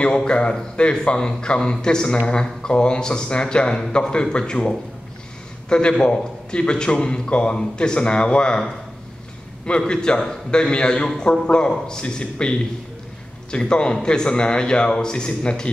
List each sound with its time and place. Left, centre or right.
0.0 s a man's voice: centre
9.7 s a man's voice: centre